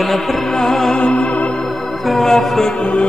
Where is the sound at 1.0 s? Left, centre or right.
Left.